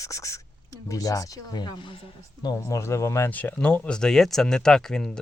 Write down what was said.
Він був 6 Білячок, кілограм, а зараз. Ну, можливо, менше. Ну, здається, не так він.